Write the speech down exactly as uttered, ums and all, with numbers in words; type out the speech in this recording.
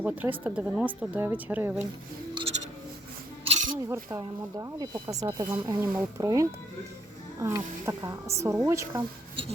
триста дев'яносто дев'ять гривень. Ну і гортаємо далі, показати вам Animal Print. А, така сорочка.